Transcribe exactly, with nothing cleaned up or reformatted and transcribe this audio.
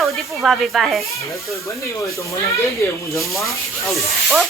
દીપુ ભાભી પાસે. રસોઈ બની હોય તો મને કહેજે, હું જમવા આવું. ઓકે.